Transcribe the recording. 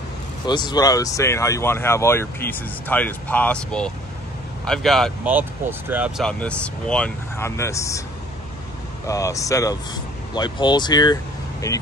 So this is what I was saying, how you want to have all your pieces as tight as possible. I've got multiple straps on this one, on this set of light poles here, and you